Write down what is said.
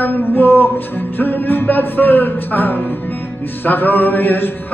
Walked to New Bedford town. He sat on his